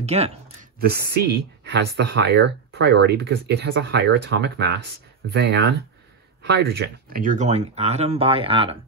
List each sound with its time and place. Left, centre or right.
0.0 s speech: centre